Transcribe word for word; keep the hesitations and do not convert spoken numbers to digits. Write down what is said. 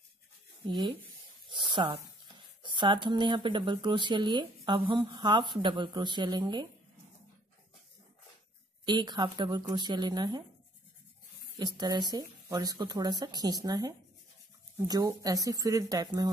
ये सात, सात हमने यहाँ पे डबल क्रोशिया लिए। अब हम half double crochet लेंगे, एक half double crochet लेना है इस तरह से, और इसको थोड़ा सा खींचना है जो ऐसे फ्रिल टाइप में हो।